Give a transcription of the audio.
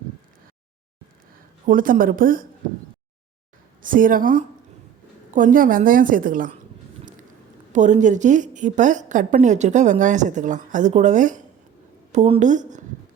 உளுத்தம்பருப்பு, சீரகம், கொஞ்சம் வெந்தயம் சேர்த்துக்கலாம். பொரிஞ்சிருச்சு. இப்போ கட் பண்ணி வச்சுருக்க வெங்காயம் சேர்த்துக்கலாம். அது கூடவே பூண்டு.